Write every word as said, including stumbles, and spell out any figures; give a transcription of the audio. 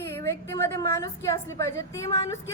व्यक्तीमध्ये माणुसकी असली पाहिजे, ती माणुसकी.